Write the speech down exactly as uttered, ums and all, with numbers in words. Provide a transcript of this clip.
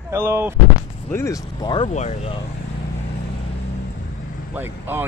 Hello. Look at this barbed wire though. Like, oh.